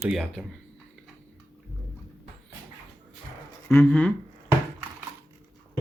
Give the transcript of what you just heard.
Стояти. Угу.